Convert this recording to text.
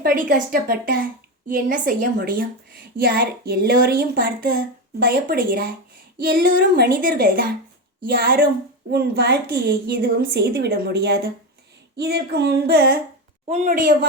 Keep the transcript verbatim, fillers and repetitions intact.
படி கஷ்டப்பட்டால் என்ன செய்ய முடியும்? யார் எல்லோரையும் பார்த்து பயப்படுகிறாய்? எல்லோரும் மனிதர்கள்தான். யாரும் உன் வாழ்க்கையை எதுவும் செய்துவிட முடியாது. இதற்கு முன்பு உன்னுடைய.